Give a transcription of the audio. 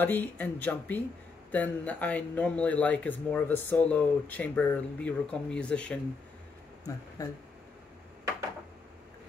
Muddy and jumpy than I normally like as more of a solo chamber lyrical musician.